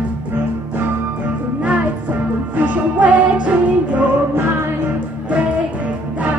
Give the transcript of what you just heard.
Tonight, some confusion waiting your mind, breaking down.